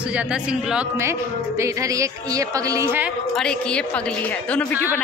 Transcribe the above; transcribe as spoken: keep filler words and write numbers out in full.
Sujata Singh blog में। तो इधर एक ये पगली है और एक ये पगली है, दोनों वीडियो बना।